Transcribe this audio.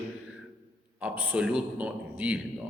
Абсолютно вільно.